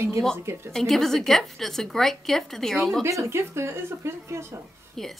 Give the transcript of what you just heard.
And give us a gift. And give us a gift. It's a great gift. There are lots of gift than it is a present for yourself. Yes.